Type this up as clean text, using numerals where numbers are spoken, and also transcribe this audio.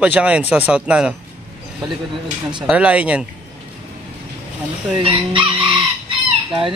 Pa siya ngayon sa south na, no? Balik ko na ulit ng south. Ano lahi niyan? Ano to yung lahi?